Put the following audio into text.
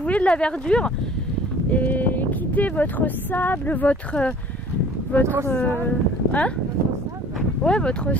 Vous voulez de la verdure et quitter votre sable, votre hein? Ouais, votre